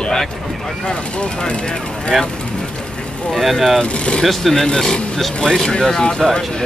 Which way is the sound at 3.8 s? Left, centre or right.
Left.